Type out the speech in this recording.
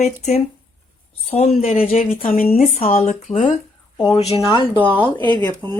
Ettim. Son derece vitaminli, sağlıklı, orijinal, doğal ev yapımı.